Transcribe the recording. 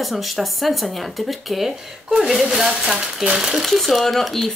Sono uscita senza niente perché, come vedete dal sacchetto, ci sono i